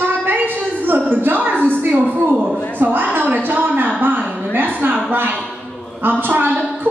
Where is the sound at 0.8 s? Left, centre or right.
Right.